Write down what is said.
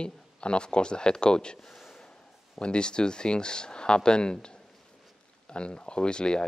And of course the head coach. When these two things happened, and obviously